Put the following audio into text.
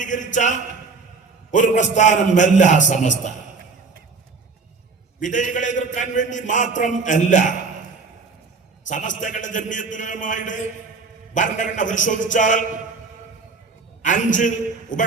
രൂപീകരിച്ച ഒരു പ്രസ്ഥാനമല്ല സമസ്ത. വിധേയികളെ എതിർക്കാൻ വേണ്ടി മാത്രം അല്ല. സമസ്തകളുടെ ജംഇയ്യത്തുൽ ഉലമായുടെ ഭരണഘടന പരിശോധിച്ചാൽ 5 ഉപ